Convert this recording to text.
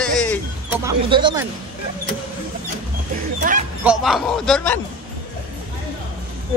Kok mau mundur to, Man? Kok mau mundur, Man?